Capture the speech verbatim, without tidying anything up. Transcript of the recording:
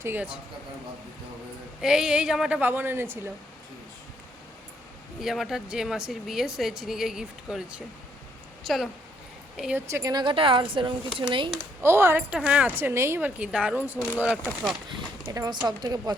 ঠিক আছে। এই এই জামাটা বাবন এনেছিল। এই জামাটা যে মাসির বিয়ে সে চিনিকে গিফট করেছে। চলো, এই হচ্ছে কেনাকাটা, আর সেরকম কিছু নেই। ও আরেকটা, হ্যাঁ আছে, নেই এবার কি, দারুণ সুন্দর একটা ফ্রক, এটা আমার সব থেকে।